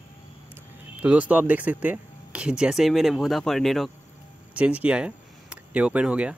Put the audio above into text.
तो दोस्तों आप देख सकते हैं कि जैसे ही मैंने Vodafone network change किया है ये ओपन हो गया।